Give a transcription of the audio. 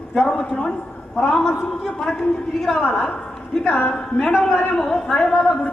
జ్వరం వచ్చిన పరామర్శించి పలకరించి తిరిగి రావాలా? ఇక మేడం గారేమో సాయిబాబా గుడి.